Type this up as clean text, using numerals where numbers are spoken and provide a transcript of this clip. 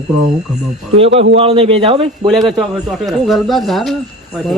છોકરો હું ખબર પડે. તું એ કોઈ હુવાળો નહીં, બે જાઓ ભાઈ, બોલે કે ચોટે. તું ગલબા ખા ને.